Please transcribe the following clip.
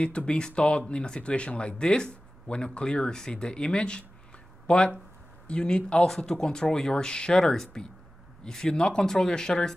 Need to be installed in a situation like this, when you clearly see the image, but you need also to control your shutter speed. If you not control your shutter